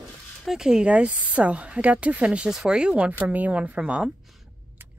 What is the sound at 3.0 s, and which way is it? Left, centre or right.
Speech, right.